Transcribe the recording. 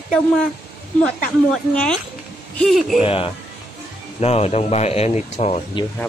Tôi mua 1 tặng 1 nhé. Yeah. No, don't buy any toy. You have.